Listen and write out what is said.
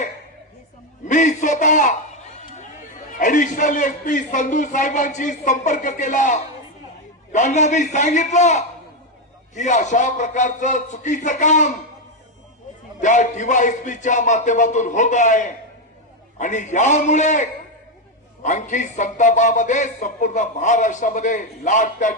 मी स्वतः additional SP Sandhu साहेबांशी संपर्क केला. त्यांना मी सांगितलं की अशा प्रकारचं चुकीचं काम त्या डीवायएसपीच्या माध्यमातून होत आहे आणि यामुळे आणखी संतापामध्ये संपूर्ण महाराष्ट्रामध्ये लाट त्या.